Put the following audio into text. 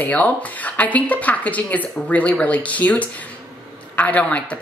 Sale. I think the packaging is really, really cute. I don't like the